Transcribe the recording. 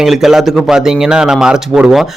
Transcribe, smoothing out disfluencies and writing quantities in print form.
எங்களுக்கு எல்லாத்துக்கும் பார்த்தீங்கன்னா நம்ம அரைச்சி போடுவோம்.